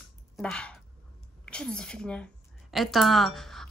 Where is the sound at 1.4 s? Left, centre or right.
Centre.